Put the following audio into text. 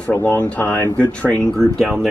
For a long time. Good training group down there.